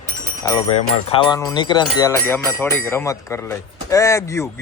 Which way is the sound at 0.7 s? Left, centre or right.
Centre.